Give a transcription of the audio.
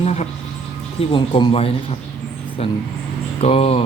นะครับ ที่วงกลมไว้นะครับ ส่วน ก็